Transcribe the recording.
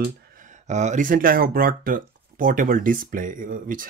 Recently I have brought a portable display which